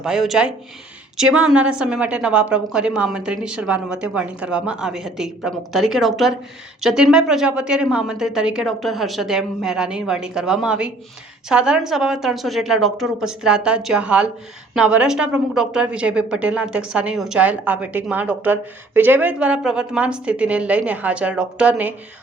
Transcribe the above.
સભા યોજાઈ, જેમાં આવનારા સમય માટે નવા પ્રમુખ અને મહામંત્રીની સર્વાનુમતે વરણી કરવામાં આવી હતી. પ્રમુખ તરીકે ડોક્ટર જતીનભાઈ પ્રજાપતિ અને મહામંત્રી તરીકે ડોક્ટર હર્ષદ એમ મહેરાની વરણી કરવામાં આવી. સાધારણ સભામાં 300 જેટલા ડોક્ટર ઉપસ્થિત રહ્યા હતા, જ્યાં હાલના વર્ષના પ્રમુખ ડોક્ટર વિજયભાઈ પટેલના અધ્યક્ષસ્થાને યોજાયેલ આ મિટિંગમાં ડોક્ટર વિજયભાઈ દ્વારા પ્રવર્તમાન સ્થિતિને લઈને હાજર ડોક્ટરને.